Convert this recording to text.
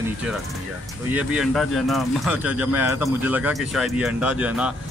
नीचे रख दिया। तो ये भी अंडा जो है ना, अच्छा जब मैं आया था मुझे लगा कि शायद ये अंडा जो है ना।